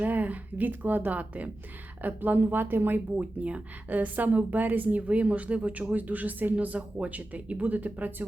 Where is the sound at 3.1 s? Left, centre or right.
Right.